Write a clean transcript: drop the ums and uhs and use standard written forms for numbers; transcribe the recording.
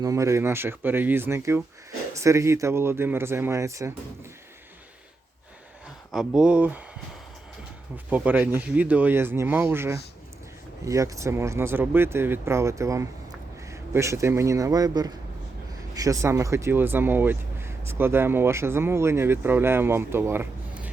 Номери наших перевізників. Сергій та Володимир займаються. Або в попередніх відео я знімав вже, як це можна зробити, відправити вам. Пишете мені на Viber, що саме хотіли замовити. Складаємо ваше замовлення, відправляємо вам товар.